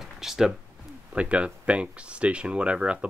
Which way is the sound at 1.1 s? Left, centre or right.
Centre.